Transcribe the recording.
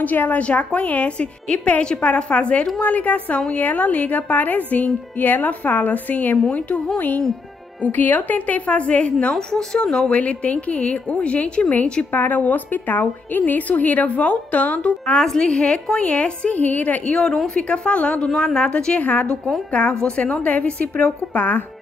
Onde ela já conhece e pede para fazer uma ligação e ela liga para Ezin e ela fala assim, é muito ruim. O que eu tentei fazer não funcionou, ele tem que ir urgentemente para o hospital. E nisso Hira voltando, Asli reconhece Hira e Orun fica falando, não há nada de errado com o carro, você não deve se preocupar.